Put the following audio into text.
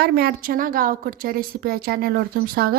मी अर्चना, गावाकडच्या रेसिपी या चॅनलवर तुमचं स्वागत.